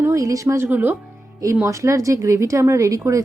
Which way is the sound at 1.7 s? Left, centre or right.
Right.